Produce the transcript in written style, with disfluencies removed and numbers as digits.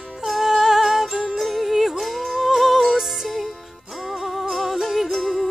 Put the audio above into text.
Heavenly hosts sing, Alleluia.